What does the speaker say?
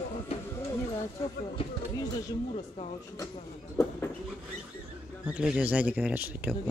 Нет, она теплая. Видишь, даже Мура сказала, очень теплая вода. Вот люди сзади говорят, что теплая.